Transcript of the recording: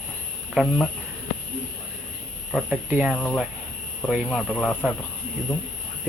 കണ്ണ് പ്രൊട്ടക്റ്റ് ചെയ്യാനുള്ള ഫ്രെയിമാട്ടോ, ഗ്ലാസ്സാട്ടോ. ഇതും.